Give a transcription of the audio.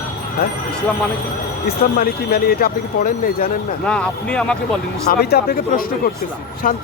হ্যাঁ, ইসলাম মানে কি? ইসলাম মানে কি? মানে এটা আপনি কি পড়েন নাই, জানেন না? না, আপনি আমাকে বলেন। আমি তো আপনাকে প্রশ্ন করতেছি। শান্ত।